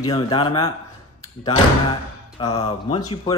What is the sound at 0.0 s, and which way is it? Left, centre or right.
Speech, centre.